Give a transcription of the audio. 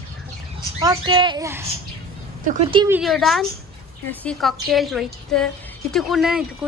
Okay, இது குட்டி video தான். Nasi cocktails வைத்து இதுக்குன்னு.